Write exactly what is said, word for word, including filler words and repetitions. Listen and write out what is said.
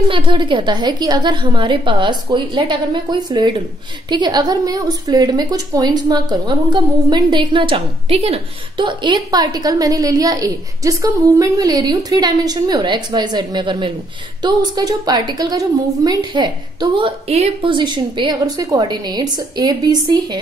Method कहता है कि अगर हमारे पास कोई लेट अगर मैं कोई फ्लूइड लूं, ठीक है, अगर मैं उस फ्लूइड में कुछ पॉइंट्स मार्क करूं और उनका मूवमेंट देखना चाहूं, ठीक है ना, तो एक पार्टिकल मैंने ले लिया ए, जिसका मूवमेंट मैं ले रही हूँ थ्री डायमेंशन में हो रहा है, x Y Z में अगर मैं लूं, तो उसका जो पार्टिकल का जो मूवमेंट है तो वो ए पोजिशन पे अगर उसके coordinates A B C हैं।